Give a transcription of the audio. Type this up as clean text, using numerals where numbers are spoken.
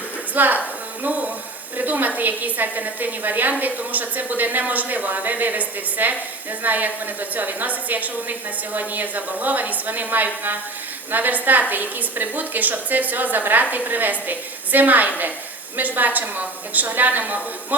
Ну, придумати якісь альтернативні варіанти, тому що це буде неможливо, аби вивезти все. Не знаю, як вони до цього відносяться. Якщо у них на сьогодні є заборгованість, вони мають наверстати якісь прибутки, щоб це все забрати і привезти. Зима йде. Ми ж бачимо, якщо глянемо,